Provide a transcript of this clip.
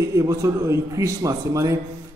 এবছর ওই ক্রিসমাসে, মানে।